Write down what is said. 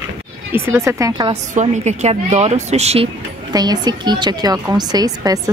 E se você tem aquela sua amiga que adora o sushi, tem esse kit aqui, ó, com 6 peças.